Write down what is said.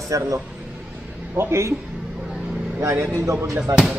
Sir, no? Okay. Yan, ito yung double glass natin.